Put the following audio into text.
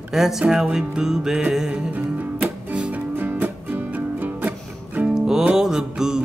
That's how we boob it. Oh, the boob.